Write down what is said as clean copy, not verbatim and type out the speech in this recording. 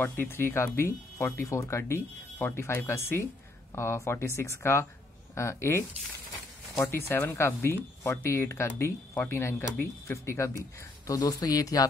43 का बी, 44 का डी, 45 का सी, 46 का ए, 47 का बी, 48 का डी, 49 का बी, 50 का बी। तो दोस्तों ये थी आप।